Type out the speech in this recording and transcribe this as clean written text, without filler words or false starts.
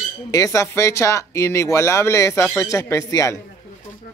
Esa fecha inigualable, esa fecha especial.